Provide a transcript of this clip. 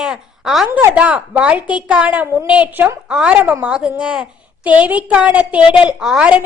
அங்கதான் வாழ்க்கைக்கான முன்னேற்றம் ஆரம்பமாகுங்க. தேவைக்கான தேடல்.